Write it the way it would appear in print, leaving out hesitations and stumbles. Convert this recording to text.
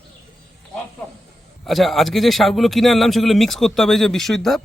আচ্ছা, আজকে যে সারগুলো কিনে আনলাম সেগুলো মিক্স করতে হবে। যে বিশ্ববিদ্যা।